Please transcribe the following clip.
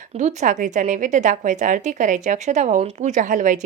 दूध साखरेचा नैवेद्य दाखवायचा, आरती करायची, अक्षदा वाहून पूजा हलवायची.